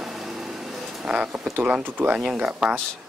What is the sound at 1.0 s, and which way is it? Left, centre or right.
Speech, centre.